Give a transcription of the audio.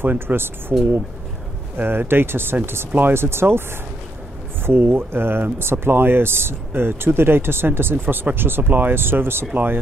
Interest for data center suppliers itself, for suppliers to the data centers, infrastructure suppliers, service suppliers.